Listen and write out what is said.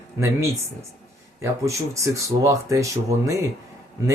На міцність. Я почув в цих словах те, що вони не.